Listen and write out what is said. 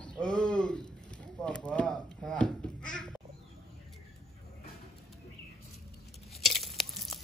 Oh, papa.